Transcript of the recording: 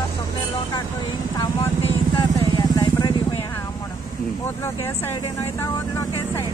सगळे लोकांक हिंग थांबोन ती हिंगा ते लायब्ररी खंय आहा म्हणून. ओद लोक हे सायडीन वयता, ओद लोक हे सायडीन.